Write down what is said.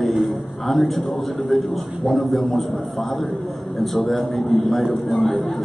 Honor to those individuals. One of them was my father, and so that maybe might have been the